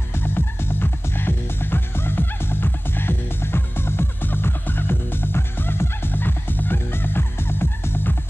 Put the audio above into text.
(no speech)